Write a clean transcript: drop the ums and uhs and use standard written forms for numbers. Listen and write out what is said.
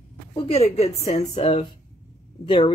We'll get a good sense of their